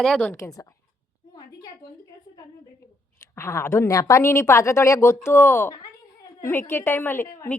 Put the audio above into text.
ಅದೇ ಅದೊಂದು ಕೆಲಸ. ಅದಕ್ಕೆ ಅದೊಂದು ಕೆಲಸಕ್ಕೆ ಅದನ್ನ ಬೇಕೇ. ಹಾಂ, ಅದೊಂದು ನೆಪ. ನೀನು ಈ ಪಾತ್ರೆ ತೊಳೆಯೋಕೆ ಗೊತ್ತು. ಮಿಕ್ಕಿ ಟೈಮಲ್ಲಿ.